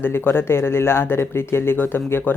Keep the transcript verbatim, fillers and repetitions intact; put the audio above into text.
ಕೊರತೆ ಇರಲಿಲ್ಲ. ಆದರೆ ಪ್ರೀತಿಯಲ್ಲಿ ಗೌತಮ್ಗೆ ಕೊರತೆ.